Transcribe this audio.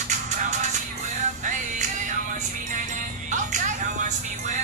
Now watch me whip. Hey, now watch me nae nae. Okay. Now watch me whip.